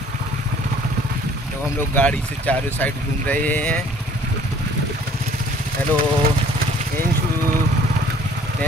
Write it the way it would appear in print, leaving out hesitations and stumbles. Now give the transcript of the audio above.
तो हम लोग गाड़ी से चारों साइड घूम रहे हैं। हेलो।